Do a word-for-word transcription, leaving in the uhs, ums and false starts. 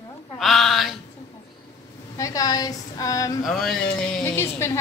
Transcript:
Okay. Hi. It's okay. Hi guys. Um, Mickey's been.